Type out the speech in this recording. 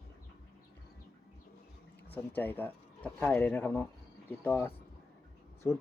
สนใจก็ทักทายเลยนะครับเนาะติดต่อ